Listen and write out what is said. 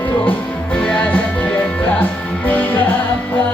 후회하지 않겠다. 네가.